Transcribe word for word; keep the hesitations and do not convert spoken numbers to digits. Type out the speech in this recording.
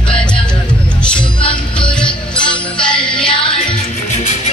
शुभं कुरु त्वं कल्याणम्.